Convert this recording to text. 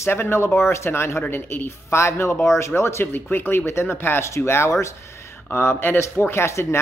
millibars to 985 millibars relatively quickly within the past 2 hours, and is forecasted